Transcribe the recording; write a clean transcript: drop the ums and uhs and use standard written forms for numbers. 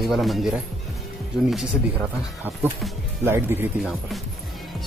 ये वाला मंदिर है जो नीचे से दिख रहा था आपको, लाइट दिख रही थी यहाँ पर।